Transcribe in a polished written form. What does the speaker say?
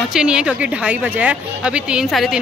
पहुँचे नहीं है क्योंकि 2:30 बजे है, अभी 3 साढ़े 3।